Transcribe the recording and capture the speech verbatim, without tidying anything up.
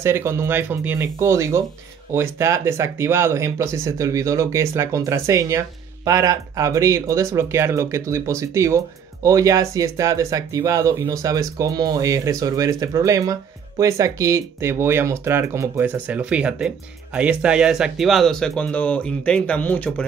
Hacer cuando un iPhone tiene código o está desactivado. Ejemplo, si se te olvidó lo que es la contraseña para abrir o desbloquear lo que es tu dispositivo, o ya si está desactivado y no sabes cómo eh, resolver este problema, pues aquí te voy a mostrar cómo puedes hacerlo. Fíjate, ahí está ya desactivado. Eso es cuando intentan mucho, por